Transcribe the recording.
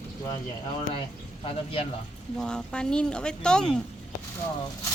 ตัวใหญ่เอาอะไรปลาตะเพียนเหรอ บ่อปลานิลเอาไว้ต้ม ก็